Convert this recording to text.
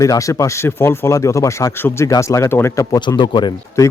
আশেপাশে ফল ফলাদি অথবা শাকসবজি গাছ লাগাতে অনেকটা পছন্দ করেন। তো এই